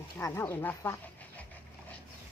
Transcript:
บ้านเฮาเอิ้นว่าฟัก